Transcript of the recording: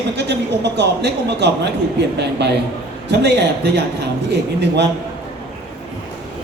มันก็จะมีองค์ประกอบเล็กองค์ประกอบน้อยถูกเปลี่ยนแปลงไปฉันเลยแอบจะอยากถามพี่เอกนิดนึงว่า